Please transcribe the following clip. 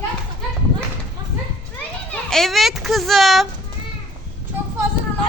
Evet kızım. Çok fazla.